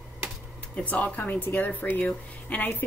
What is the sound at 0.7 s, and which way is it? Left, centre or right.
A woman's voice, left.